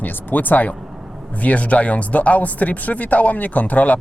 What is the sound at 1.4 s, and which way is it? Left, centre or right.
Speech, left.